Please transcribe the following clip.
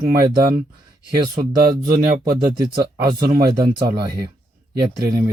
मैदान हे सुद्धा जुन्या पद्धतीचं अजून मैदान चालू आहे यात्रेनिमित्त.